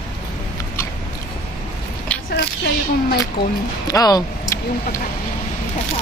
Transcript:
Masarap siya yung may cone. Oo. Yung pagkain.